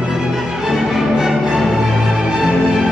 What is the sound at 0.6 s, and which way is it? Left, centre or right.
Music, centre.